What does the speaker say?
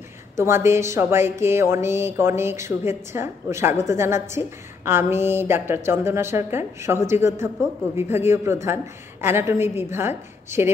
তোমাদের সবাইকে অনেক অনেক শুভেচ্ছা ও স্বাগত জানাচ্ছি। আমি ডাক্তার চন্দনা সরকার, সহযোগী অধ্যাপক ও বিভাগীয় প্রধান, অ্যানাটমি বিভাগ, শেরে।